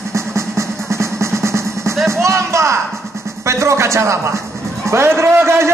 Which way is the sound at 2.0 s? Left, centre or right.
Right.